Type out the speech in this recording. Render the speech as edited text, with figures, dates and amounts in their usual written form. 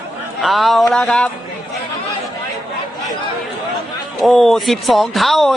เอาละครับ โอ้ 12 เท่า